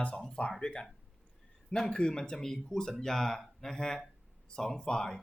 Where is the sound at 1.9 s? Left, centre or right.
Centre.